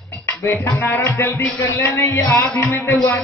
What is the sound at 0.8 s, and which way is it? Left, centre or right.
Speech, left.